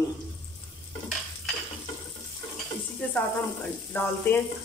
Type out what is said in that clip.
इसी के साथ हम डालते हैं।